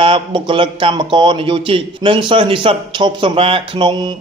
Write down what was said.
បុគ្គលិកកម្មករនិយោជិកនិងសិស្សនិស្សិតឈប់សម្រាកក្នុង